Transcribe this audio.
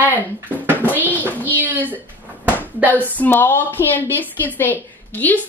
We use those small canned biscuits that used